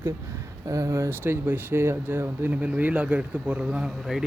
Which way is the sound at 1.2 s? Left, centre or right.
Right.